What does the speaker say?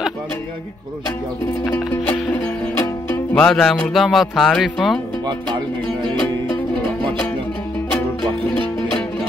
Баъд мегӯянд, ки корош дигар буд. Баъд ай мурдан баъд таъриф. Баъд таъриф мекунанд, раҳмат кунад, корош ба худаш.